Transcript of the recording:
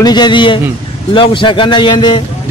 होनी चाहिदी ऐ। लोक सड़कां ते आई जंदे।